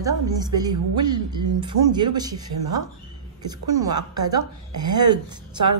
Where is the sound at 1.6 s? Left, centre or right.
Centre.